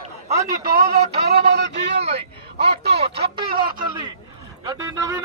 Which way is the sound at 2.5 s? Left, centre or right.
Right.